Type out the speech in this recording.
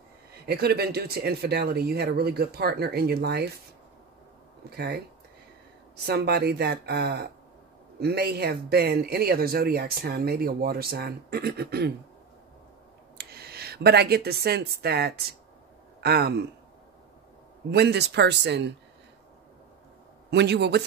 It could have been due to infidelity. You had a really good partner in your life. Okay. Somebody that may have been any other zodiac sign, maybe a water sign. But I get the sense that when you were with